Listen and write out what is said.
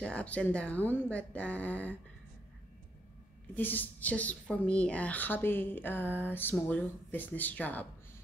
Ups and down, but this is just for me a hobby, small business job.